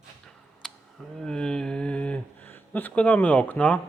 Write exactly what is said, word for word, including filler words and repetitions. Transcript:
Yy, No składamy okna.